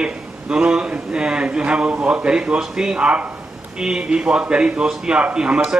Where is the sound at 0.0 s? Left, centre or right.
Centre.